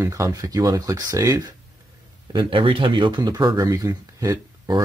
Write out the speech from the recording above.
Confiq, you want to click save, and then every time you open the program, you can hit, or